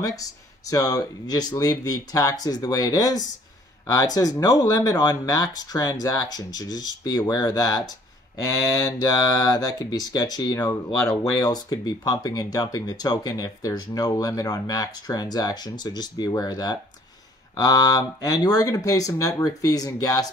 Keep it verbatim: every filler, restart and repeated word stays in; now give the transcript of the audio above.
So just leave the taxes the way it is. Uh, it says no limit on max transactions, so just be aware of that. And uh, that could be sketchy. You know, a lot of whales could be pumping and dumping the token if there's no limit on max transactions. So just be aware of that. Um, and you are gonna pay some network fees and gas.